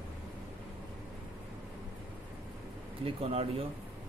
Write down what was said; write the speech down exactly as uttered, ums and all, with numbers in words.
Click on audio.